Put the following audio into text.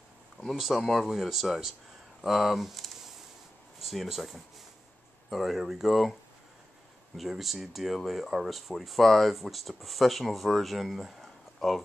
I'm gonna stop marveling at its size. See you in a second. Alright, here we go. JVC DLA RS45, which is the professional version of